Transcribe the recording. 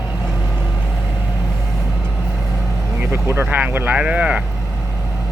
มึงอย่าไปขุดเอาทางเพิ่นหลายเด้อ